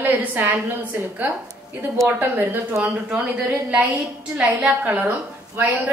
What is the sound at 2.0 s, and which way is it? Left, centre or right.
Speech, right.